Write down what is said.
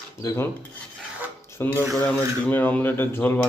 দেখুন সুন্দর করে আমরা ডিমের অমলেটের ঝোল।